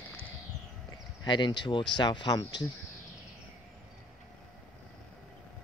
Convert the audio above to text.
Heading towards Southampton.